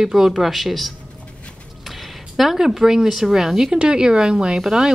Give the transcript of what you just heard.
Broad brushes. Now I'm going to bring this around. You can do it your own way, but I